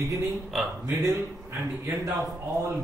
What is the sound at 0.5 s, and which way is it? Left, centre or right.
Speech, centre.